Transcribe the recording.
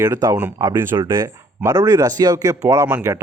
எடுத்தாகணும் அப்படின்னு சொல்லிட்டு மறுபடியும் ரஷ்யாவுக்கே போகலாமான்னு கேட்டால்.